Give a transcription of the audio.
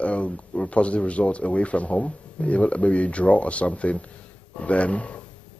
a positive result away from home, maybe a draw or something, then.